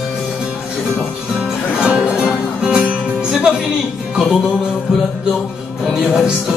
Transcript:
Je veux partir. C'est pas fini. Quand on en a un peu là-dedans, on y reste.